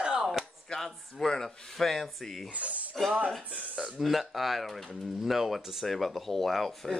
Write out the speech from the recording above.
Scott's wearing a fancy... Scott's. No, I don't even know what to say about the whole outfit.